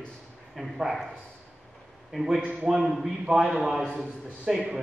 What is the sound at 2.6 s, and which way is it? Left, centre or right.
A man's voice, centre.